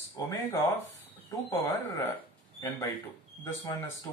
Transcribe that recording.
Omega of 2 power n by 2. This one is 2.